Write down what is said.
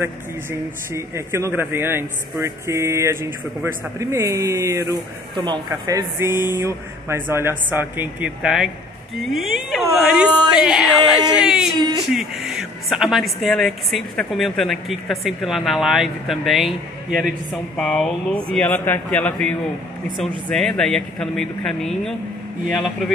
Aqui, gente, é que eu não gravei antes porque a gente foi conversar primeiro, tomar um cafezinho, mas olha só quem que tá aqui, a Maristela, gente! A Maristela é que sempre tá comentando aqui, que tá sempre lá na live também, e ela é de São Paulo, e ela tá aqui, ela veio em São José, daí aqui tá no meio do caminho, e ela aproveitou.